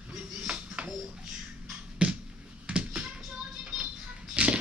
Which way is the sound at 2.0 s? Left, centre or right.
Right.